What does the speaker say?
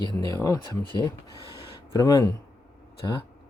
했네요. 30. 그러면 자,